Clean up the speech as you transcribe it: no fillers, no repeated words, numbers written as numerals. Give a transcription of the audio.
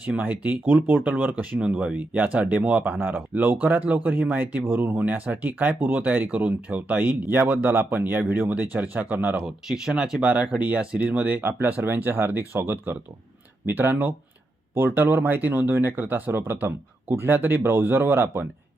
माहिती स्कूल पोर्टलवर कशी नोंदवावी याचा डेमो पाहणार आहोत. लवकरात लवकर ही माहिती भरून होण्यासाठी काय पूर्वतयारी करून ठेवता येईल याबद्दल आपण या व्हिडिओमध्ये चर्चा करणार आहोत. शिक्षणाची बाराखडी या सिरीजमध्ये आपल्या सर्वांचे हार्दिक स्वागत करतो. मित्रांनो, पोर्टलवर माहिती नोंदवण्याकरिता सर्वप्रथम कुठल्या तरी ब्राउझरवर आपण